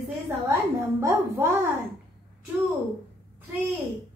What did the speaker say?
This is our number 1, 2, 3,